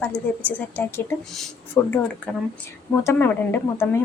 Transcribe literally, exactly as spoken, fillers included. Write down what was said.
പല്ല് തേപ്പിച്ച് സെറ്റാക്കിയിട്ട് ഫുഡ് കൊടുക്കണം. മൂത്തമ്മ ഇവിടെ ഉണ്ട്. മൂത്തമ്മയും.